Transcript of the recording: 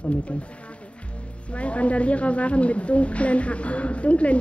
Vermitteln. Zwei Randalierer waren mit dunklen